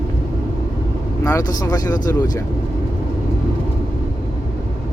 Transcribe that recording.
No ale to są właśnie tacy ludzie.